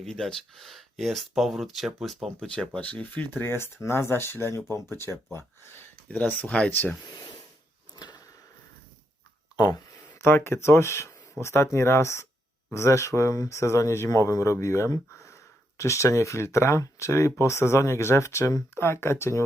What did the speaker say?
Widać, jest powrót ciepły z pompy ciepła, czyli filtr jest na zasileniu pompy ciepła. I teraz słuchajcie. O, takie coś ostatni raz w zeszłym sezonie zimowym robiłem. Czyszczenie filtra, czyli po sezonie grzewczym taka cieniutka.